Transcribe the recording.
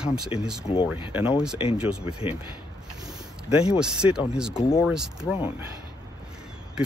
Comes in his glory and all his angels with him. Then he will sit on his glorious throne.